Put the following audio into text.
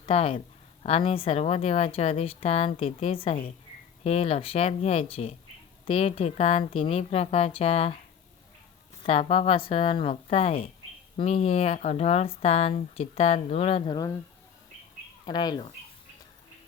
आहेत आणि सर्व देवाचे अधिष्ठान तेथेच आहे हे लक्षात घ्यायचे. ते ठिकाण तिन्ही प्रकारच्या तापापासून मुक्त आहे. मी हे अढळ स्थान चित्तात दृढ धरून राहिलो.